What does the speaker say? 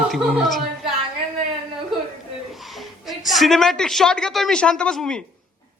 Cinematic shot घेतोय मी, शांत बस भूमी.